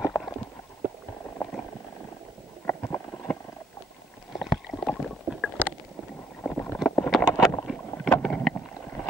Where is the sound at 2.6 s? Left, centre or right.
Left.